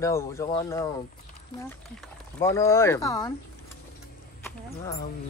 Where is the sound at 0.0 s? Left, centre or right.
Centre.